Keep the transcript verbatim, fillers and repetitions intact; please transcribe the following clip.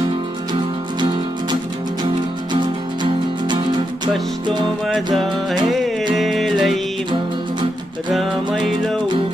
कस्तो मजा हे रेलैमा रमाइलो।